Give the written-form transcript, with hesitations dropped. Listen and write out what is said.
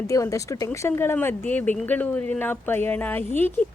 ಒಂದಷ್ಟು ಟೆನ್ಷನ್ಗಳ ಮಧ್ಯೆ ಬೆಂಗಳೂರಿನ ಪಯಣ ಹೀಗಿತ್ತು.